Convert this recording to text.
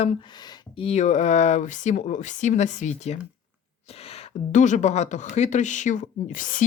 І всім, всім на світі. Дуже багато хитрощів, всі.